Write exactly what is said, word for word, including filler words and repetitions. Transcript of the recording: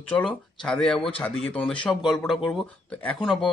চলো ছাদে যাবো, ছাদে গিয়ে তোমাদের সব গল্পটা করবো। তো এখন।